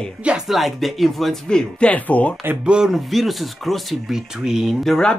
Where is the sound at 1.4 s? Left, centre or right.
Centre.